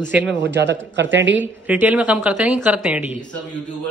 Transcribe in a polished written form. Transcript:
Wholesale में बहुत ज़्यादा करते हैं डील, रिटेल में कम करते हैं, करते हैं डील। सब यूट्यूबर।